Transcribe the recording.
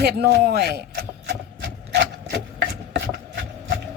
ทศน้อย